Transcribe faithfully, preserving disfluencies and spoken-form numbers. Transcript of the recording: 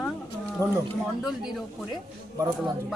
মণ্ডলদের ওপরে। বারোতলা।